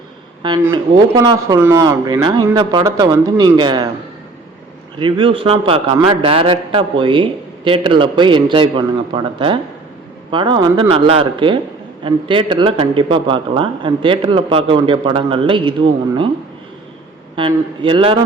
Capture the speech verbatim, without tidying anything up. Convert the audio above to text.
And ஓப்பனாக சொல்லணும் அப்படின்னா, இந்த படத்தை வந்து நீங்கள் ரிவ்யூஸ்லாம் பார்க்காம டைரெக்டாக போய் தேட்டரில் போய் என்ஜாய் பண்ணுங்கள் படத்தை. படம் வந்து நல்லா இருக்குது. அண்ட் தேட்டரில் கண்டிப்பாக பார்க்கலாம். அண்ட் தேட்டரில் பார்க்க வேண்டிய படங்களில் இதுவும் ஒன்று. அண்ட் எல்லோரும்.